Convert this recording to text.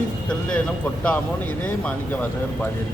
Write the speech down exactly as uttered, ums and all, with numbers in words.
தெல்லேனம் கொட்டாமோன்னு இதே மாணிக்க வாசகர் பாடியிருக்கார்.